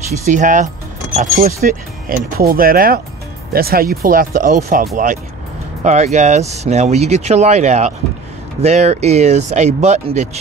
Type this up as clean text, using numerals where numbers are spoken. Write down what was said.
You see how I twist it and pull that out? That's how you pull out the old fog light. All right, guys, now when you get your light out, there is a button that